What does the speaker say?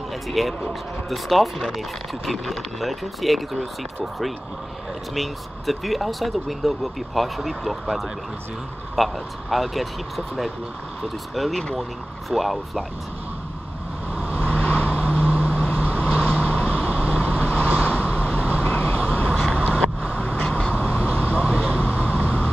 At the airport, the staff managed to give me an emergency exit row seat for free. It means the view outside the window will be partially blocked by the wind, but I'll get heaps of legroom for this early morning 4-hour flight.